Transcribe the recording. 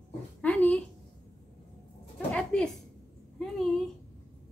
Honey, look at this. Honey.